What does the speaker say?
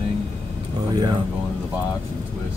Oh yeah. Down, go into the box and twist.